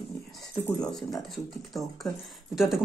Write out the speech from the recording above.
Quindi se siete curiosi andate su TikTok, mi trovate.